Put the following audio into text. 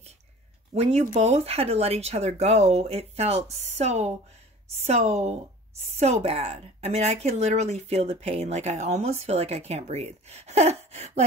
When you both had to let each other go, it felt so, so, so bad. I mean, I can literally feel the pain. Like, I almost feel like I can't breathe.